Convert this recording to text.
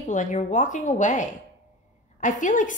And you're walking away. I feel like